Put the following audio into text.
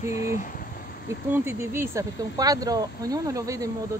I punti di vista, perché un quadro ognuno lo vede in modo